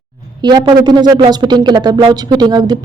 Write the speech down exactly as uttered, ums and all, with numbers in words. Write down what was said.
या पद्धतीने जर ब्लाऊज फिटिंग केला तर ब्लाऊजची फिटिंग अगदी.